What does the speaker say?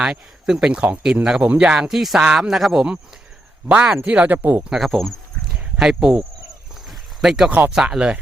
ซึ่งเป็นของกินนะครับผมอย่างที่3นะครับผม บ้านที่เราจะปลูกนะครับผม ให้ปลูก ติดกับขอบสระเลย